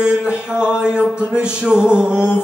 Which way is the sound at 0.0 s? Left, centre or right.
Centre.